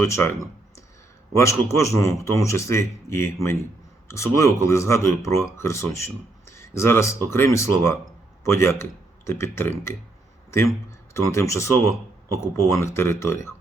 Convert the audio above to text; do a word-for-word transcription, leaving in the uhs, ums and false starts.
Звичайно. Важко кожному, в тому числі і мені. Особливо, коли згадую про Херсонщину. І зараз окремі слова подяки та підтримки тим, хто на тимчасово окупованих територіях.